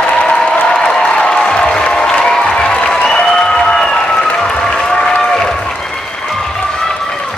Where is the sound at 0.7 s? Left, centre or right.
Centre.